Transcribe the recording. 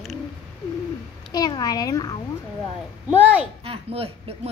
Cái này gọi là điểm ẩu. Rồi. 10. À, 10, được 10.